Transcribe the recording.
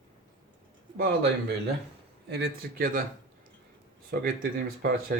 Bağlayın böyle. Elektrik ya da soket dediğimiz parçayı.